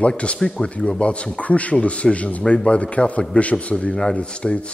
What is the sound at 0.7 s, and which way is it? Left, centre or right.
Speech, left.